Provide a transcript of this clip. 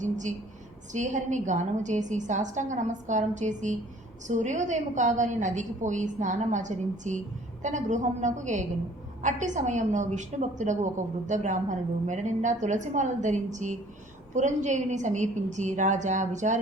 పూజించి శ్రీహరిని గానము చేసి సాష్టాంగ నమస్కారం చేసి సూర్యోదయము కాగానే నదికి పోయి స్నానమాచరించి తన గృహమునకు ఏగెను. అట్టి సమయంలో విష్ణు భక్తుడగు ఒక వృద్ధ బ్రాహ్మణుడు మెడ నిండా తులసిమాలలు ధరించి పురంజయుని సమీపించి, రాజా,